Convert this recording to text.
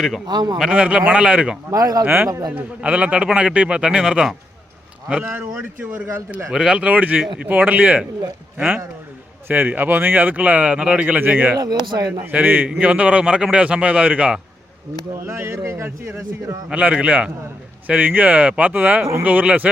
இருக்கும். ஆமாம். மற்ற நேரத்தில் மணலாக இருக்கும். மழை காலத்தில் தண்ணி. அதெல்லாம் தடுப்பணை கட்டி தண்ணி நிறுத்தம். ஓடிச்சு ஒரு காலத்துல. ஒரு காலத்தில் ஓடிச்சு, இப்போ ஓடலையே. ஆ? சரி, அப்போ நீங்கள் அதுக்குள்ள நடவடிக்கைலாம் செய்யுங்க. எல்லாம் விவசாயம் தான். சரி, இங்கே வந்த பிறகு மறக்க முடியாத சம்பவம் ஏதாவது இருக்கா? இங்கே எல்லாம் இயற்கை காட்சி ரசிக்கிறோம். நல்லா இருக்கு இல்லையா? சரி, இங்கே பார்த்ததா உங்கள் ஊரில்.